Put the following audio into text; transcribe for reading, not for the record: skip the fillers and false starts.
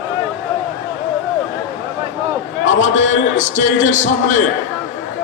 আমাদের স্টেজের সামনে।